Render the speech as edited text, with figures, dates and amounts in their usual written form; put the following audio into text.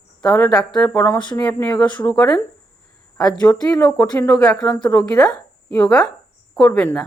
তাহলে ডাক্তারের পরামর্শ নিয়ে আপনি যোগা শুরু করেন। আর জটিল ও কঠিন রোগে আক্রান্ত রোগীরা যোগা করবেন না।